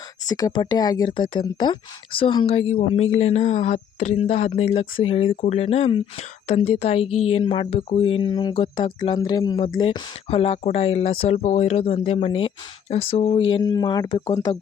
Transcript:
ಸಿಕ್ಕಾಪಟ್ಟೆ ಆಗಿರ್ತೈತೆ ಅಂತ. ಸೊ ಹಾಗಾಗಿ ಒಮ್ಮಿಗ್ಲೇನ 10ರಿಂದ 15 ಲಕ್ಷ ಹೇಳಿದ ಕೂಡ್ಲೇನ ತಂದೆ ತಾಯಿಗೆ ಏನು ಮಾಡಬೇಕು ಏನು ಗೊತ್ತಾಗ್ತಿಲ್ಲ. ಅಂದರೆ ಮೊದಲೇ ಹೊಲ ಕೂಡ ಇಲ್ಲ, ಸ್ವಲ್ಪ ಇರೋದು ಒಂದೇ ಮನೆ. ಸೊ ಏನು ಮಾಡಬೇಕು ಅಂತ.